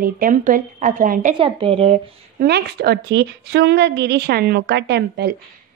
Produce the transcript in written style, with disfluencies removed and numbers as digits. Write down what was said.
Temple అట్లా అంటే చెప్పారు. నెక్స్ట్ వచ్చి శృంగగిరి షణ్ముఖ టెంపుల్.